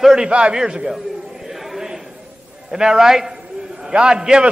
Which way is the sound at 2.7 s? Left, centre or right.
Centre.